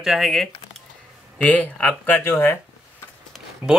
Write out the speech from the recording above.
चाहेंगे ये आपका जो है।